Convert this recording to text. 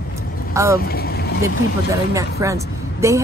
Of the people that I met, friends, they